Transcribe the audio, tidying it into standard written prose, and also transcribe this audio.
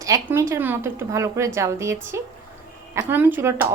1 মিনিটের মতো একটু ভালো করে জাল দিয়েছি। এখন আমি চুলাটা